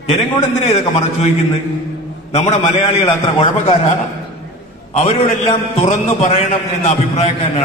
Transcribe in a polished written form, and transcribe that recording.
ജനങ്ങളോട് എന്തിനാ ഇതൊക്കെ മറച്ചു വയ്ക്കുന്നത്? നമ്മുടെ മലയാളികൾ അത്ര കുഴപ്പക്കാരാ. അവരോടെല്ലാം തുറന്നു പറയണം എന്ന അഭിപ്രായക്കാരനാണ്.